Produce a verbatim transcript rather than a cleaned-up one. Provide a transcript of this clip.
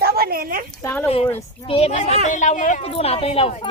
चांगलं ओळस ते एका हाताने लावणार तू दोन हाताने लाव.